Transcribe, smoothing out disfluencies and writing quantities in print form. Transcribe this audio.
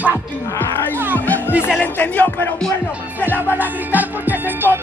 Ay, y se le entendió, pero bueno, se la van a gritar porque es el.